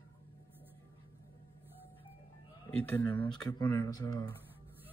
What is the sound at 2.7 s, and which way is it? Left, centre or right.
Speech, centre.